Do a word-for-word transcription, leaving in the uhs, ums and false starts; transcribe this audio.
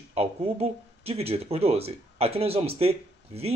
Ao cubo dividido por doze. Aqui nós vamos ter vinte.